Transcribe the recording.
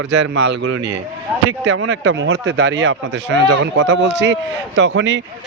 পর্যায়ের মালগুলো নিয়ে। ঠিক তেমন একটা মুহূর্তে দাঁড়িয়ে আপনাদের সঙ্গে যখন কথা বলছি তখনই।